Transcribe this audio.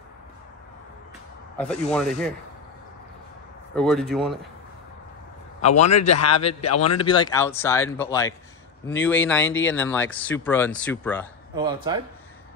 I thought you wanted it here. Or where did you want it? I wanted to have it, I wanted to be like outside, but like new A90 and then like Supra and Supra. Oh, outside?